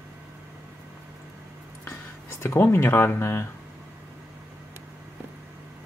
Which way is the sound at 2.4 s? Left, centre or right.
Left.